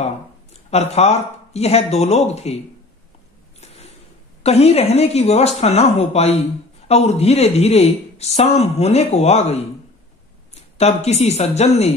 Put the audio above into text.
अर्थात यह दो लोग थे। कहीं रहने की व्यवस्था न हो पाई और धीरे धीरे शाम होने को आ गई। तब किसी सज्जन ने।